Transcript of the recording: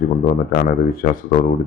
കൊണ്ടുവന്നിട്ടാണ് ഇത് വിശ്വാസത്തോടു കൂടി.